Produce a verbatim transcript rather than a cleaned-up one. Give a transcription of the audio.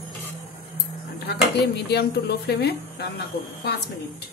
ঢাকা দিয়ে medium to low ফ্লেমে রান্না করব পাঁচ মিনিট।